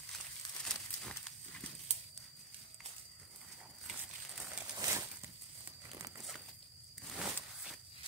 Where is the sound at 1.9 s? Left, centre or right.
Right.